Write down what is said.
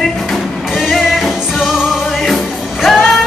Để rồi.